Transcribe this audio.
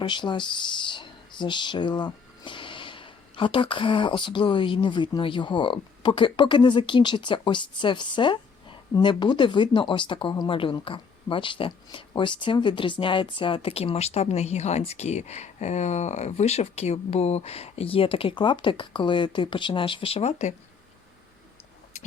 Пройшлась, зашила. А так особливо і не видно його. Поки не закінчиться ось це все, не буде видно ось такого малюнка. Бачите? Ось цим відрізняються такі масштабні гігантські вишивки, бо є такий клаптик, коли ти починаєш вишивати,